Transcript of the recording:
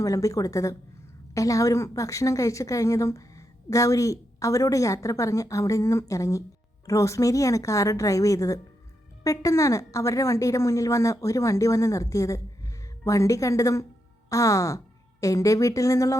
വിളമ്പിക്കൊടുത്തത്. എല്ലാവരും ഭക്ഷണം കഴിച്ചു കഴിഞ്ഞതും ഗൗരി അവരോട് യാത്ര പറഞ്ഞ് അവിടെ നിന്നും ഇറങ്ങി. റോസ്മേരിയാണ് കാറ് ഡ്രൈവ് ചെയ്തത്. പെട്ടെന്നാണ് അവരുടെ വണ്ടിയുടെ മുന്നിൽ വന്ന് ഒരു വണ്ടി വന്ന് നിർത്തിയത്. വണ്ടി കണ്ടതും, ആ, എന്റെ വീട്ടിൽ നിന്നുള്ള